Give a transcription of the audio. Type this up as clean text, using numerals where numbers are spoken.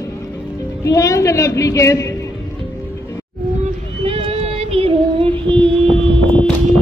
To all the lovely guests. الرحمن الرحيم.